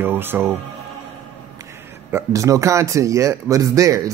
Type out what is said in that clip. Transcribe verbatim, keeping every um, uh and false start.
So there's no content yet, but it's there. It's